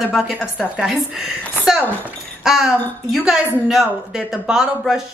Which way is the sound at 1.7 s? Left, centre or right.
Centre.